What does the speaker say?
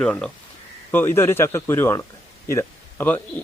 ഉണ്ടോ? അപ്പോൾ ഇതൊരു ചക്കക്കുരുവാണ് ഇത്. അപ്പോൾ